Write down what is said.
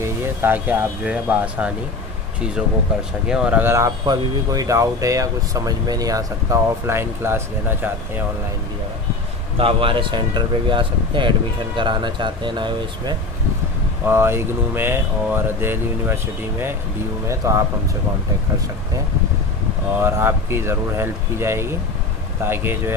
गई है ताकि आप जो है बआसानी चीज़ों को कर सकें। और अगर आपको अभी भी कोई डाउट है या कुछ समझ में नहीं आ सकता, ऑफलाइन क्लास लेना चाहते हैं ऑनलाइन की जगह, तो आप हमारे सेंटर पे भी आ सकते हैं। एडमिशन कराना चाहते हैं NIOS में और इग्नू में और दिल्ली यूनिवर्सिटी में, DU में, तो आप हमसे कांटेक्ट कर सकते हैं और आपकी ज़रूर हेल्प की जाएगी ताकि जो है।